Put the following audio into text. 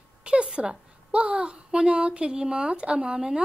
كسرة. وهنا كلمات أمامنا.